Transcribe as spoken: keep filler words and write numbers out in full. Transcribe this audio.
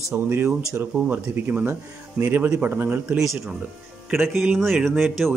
സൗന്ദര്യവും ചെറുപ്പവും വർദ്ധിപ്പിക്കുമെന്ന് നിരവധി പഠനങ്ങൾ തെളിയിച്ചിട്ടുണ്ട്. കിടക്കയിൽ നിന്ന് എഴുന്നേറ്റ്.